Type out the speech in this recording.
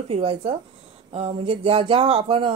फिरवायचं. म्हणजे ज्या ज्या आपण.